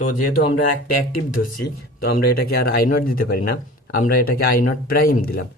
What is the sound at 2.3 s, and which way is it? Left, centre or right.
Speech, left.